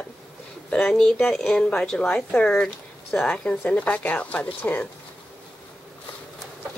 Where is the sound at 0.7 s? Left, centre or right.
Centre.